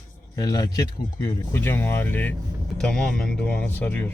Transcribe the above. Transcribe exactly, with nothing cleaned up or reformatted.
Felaket kokuyor. Koca mahalleyi tamamen dumana sarıyor.